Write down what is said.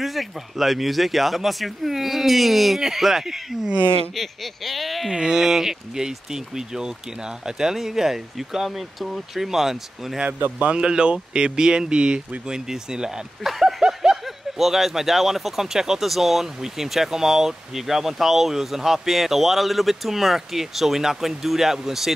Music, bro. Live music, yeah. The must You guys think we joking, huh? I'm telling you guys, you come in 2-3 months, we're gonna have the bungalow, Airbnb, we going Disneyland. Well, guys, my dad wanted to come check out the zone. We came check him out. He grabbed one towel, we was gonna hop in. The water a little bit too murky, so we're not gonna do that. We're gonna sit.